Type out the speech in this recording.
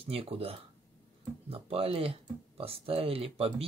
Некуда. Напали, поставили, побили.